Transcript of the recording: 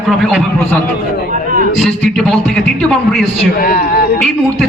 ক্রমে অভয় প্রসাদ। শেষ তিনটে বল থেকে তিনটে বাউন্ডারি এসছে এই মুহূর্তে।